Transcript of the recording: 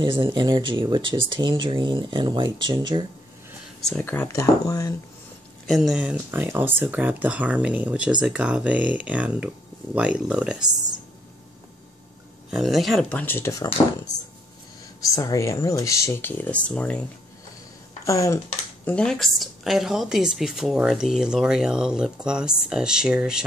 Is an Energy, which is tangerine and white ginger. So I grabbed that one. And then I also grabbed the Harmony, which is agave and white lotus. And they had a bunch of different ones. Sorry, I'm really shaky this morning. Next, I had hauled these before, the L'Oreal lip gloss, Sheer.